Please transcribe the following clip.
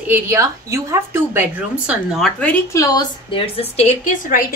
Area, you have two bedrooms, so not very close. There's a staircase right